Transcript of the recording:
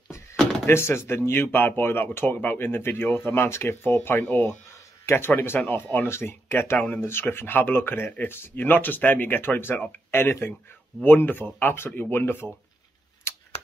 This is the new bad boy that we're talking about in the video, the Manscaped 4.0. Get 20% off, honestly. Get down in the description, have a look at it. You're not just them, you get 20% off anything. Wonderful, absolutely wonderful.